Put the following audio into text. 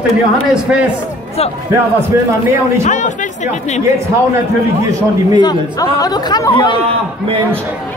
Dem Johannisfest. So. Ja, was will man mehr? Und ich, Ah ja, ich will's nicht mitnehmen. Jetzt hauen natürlich hier schon die Mädels. So, Autogramme holen. Ja, Mensch.